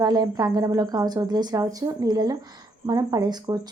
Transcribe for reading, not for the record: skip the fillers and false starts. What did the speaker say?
దేవాలయం ప్రాంగణంలో కావచ్చు, వదిలేసి రావచ్చు, నీళ్ళలో మనం పడేసుకోవచ్చు.